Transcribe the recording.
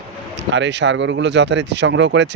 আর এই ষাঁড় গরুগুলো যথারীতি সংগ্রহ করেছে।